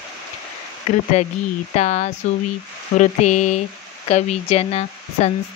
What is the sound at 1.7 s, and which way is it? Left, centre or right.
Speech, left.